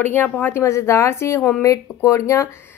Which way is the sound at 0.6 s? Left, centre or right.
Left.